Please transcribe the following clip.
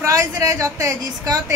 Price रह जाता है जी इसका।